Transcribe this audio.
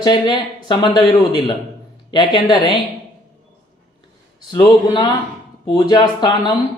ಚರ್ಯ ಸಂಬಂಧವಿರುವುದಿಲ್ಲ. ಯಾಕೆಂದರೆ ಸ್ಲೋಗುಣ ಪೂಜಾಸ್ಥಾನಂ.